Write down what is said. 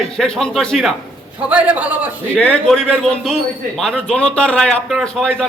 সে সন্ত্রাসী না, সবাই ভালোবাসে, সে গরিবের বন্ধু, মানুষ, জনতার রায়। আপনারা সবাই জানেন।